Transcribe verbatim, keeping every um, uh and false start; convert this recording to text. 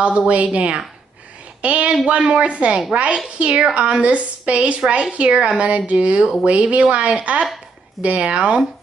All the way down. And one more thing, right here on this space right here, I'm gonna do a wavy line up, down,